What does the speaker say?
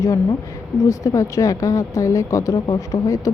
জন্য বুঝতে পারছো একা হাত থাকলে কতটা কষ্ট হয়। তো।